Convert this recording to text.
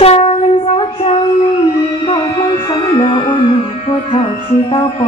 Tsis tau.